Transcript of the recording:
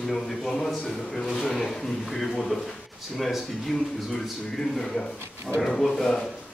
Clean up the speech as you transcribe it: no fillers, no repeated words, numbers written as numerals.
Дипломации, это приложение к книге переводов «Синайский гимн» из улицы Гринберга, работа.